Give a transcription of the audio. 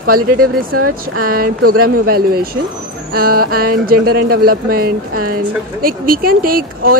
Qualitative research and program evaluation and gender and development, and like we can take all.